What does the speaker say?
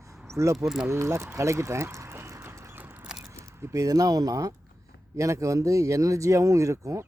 ஃபுல்லாக போட்டு நல்லா கலக்கிட்டேன். இப்போ இது என்ன ஆகும்னா எனக்கு வந்து எனர்ஜியாகவும் இருக்கும்.